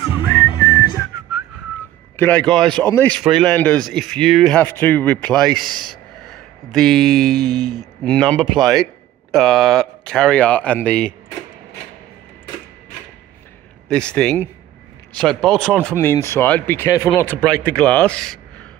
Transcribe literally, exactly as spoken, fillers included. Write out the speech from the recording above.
G'day guys, on these Freelanders, if you have to replace the number plate uh, carrier and the this thing, so it bolts on from the inside. Be careful not to break the glass.